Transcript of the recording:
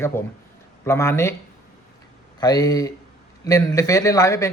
ครับผม ประมาณนี้ ใคร เล่นเฟซเล่นไลน์ไม่เป็น